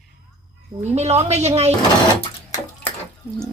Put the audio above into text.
อุ้ยไม่ร้องได้ยังไง